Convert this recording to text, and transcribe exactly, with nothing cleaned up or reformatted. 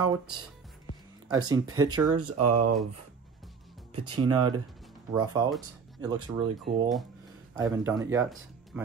Out. I've seen pictures of patinaed rough out. It looks really cool. I haven't done it yet.